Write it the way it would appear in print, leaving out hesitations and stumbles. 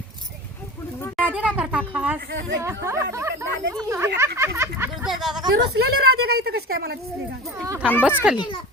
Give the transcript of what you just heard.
राधिका करता खास. ती रुसलेली राधिका इथं कशी काय मला दिसली का? थांबच खाली.